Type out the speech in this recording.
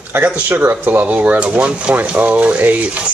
I got the sugar up to level. We're at a 1.08.